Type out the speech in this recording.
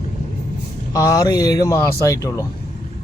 6-7 മാസമായിട്ടുള്ളൂ.